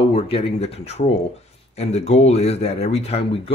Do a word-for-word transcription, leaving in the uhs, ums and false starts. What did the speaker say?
We're getting the control. And the goal is that every time we go,